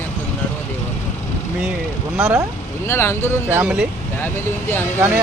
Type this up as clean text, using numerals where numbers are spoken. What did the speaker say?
నడవదు. మీ ఉన్నారా? ఉన్నారు, అందరూ. ఫ్యామిలీ? ఫ్యామిలీ ఉంది. కానీ.